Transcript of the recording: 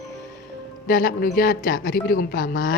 ได้รับอนุญาตจากอธิบดีกรมป่าไม้